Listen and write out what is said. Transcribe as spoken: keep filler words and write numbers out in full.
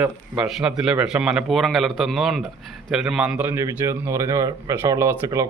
ഭക്ഷണത്തിൽ വിഷം മനഃപൂർവ്വം കലർത്തുന്നതുണ്ട്. ചിലർ മന്ത്രം ജപിച്ച് എന്ന് പറഞ്ഞ് വിഷമുള്ള വസ്തുക്കളൊക്കെ.